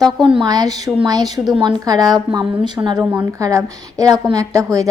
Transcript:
তখন মায়ের শুধু মন খারাপ, মাম্মাম সোনারও মন খারাপ, এরকম একটা হয়ে।